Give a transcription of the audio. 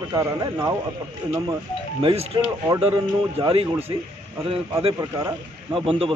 ಪ್ರಕಾರನೇ ನಾವು ನಮ್ಮ ಮ್ಯಾಜಿಸ್ಟ್ರಲ್ ಆರ್ಡರನ್ನು ಜಾರಿಗೊಳಿಸಿ ಅದೇ ಪ್ರಕಾರ ನಾವು ಬಂದೋಬಸ್ತ್.